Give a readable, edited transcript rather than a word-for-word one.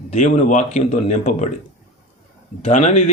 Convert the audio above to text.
దేవుని వాక్యంతో నింపబడి ధననిధి.